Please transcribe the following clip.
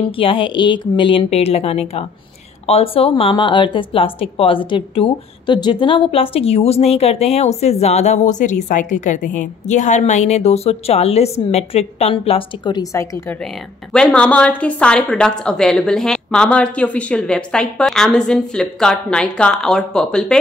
किया है 1 मिलियन पेड़ लगाने का। Also Mamaearth is plastic positive too, तो जितना वो प्लास्टिक यूज़ नहीं करते हैं उससे ज़्यादा वो उसे रिसाइकिल करते हैं। ये हर महीने 240 metric ton plastic को रिसाइकिल कर रहे हैं। मामा अर्थ के सारे प्रोडक्ट्स अवेलेबल हैं मामा अर्थ की ऑफिशियल वेबसाइट पर, अमेजन, फ्लिपकार्ट, नाइका और पर्पल पे।